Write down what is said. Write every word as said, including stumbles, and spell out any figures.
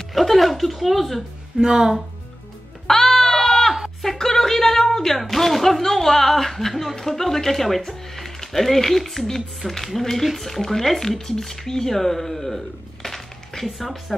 Oh, t'as la langue toute rose. Non. Ah, ça colorie la langue. Bon, revenons à notre beurre de cacahuète. Les Ritz Bits. Donc, les Ritz, on connaît, c'est des petits biscuits euh, très simples. Ça.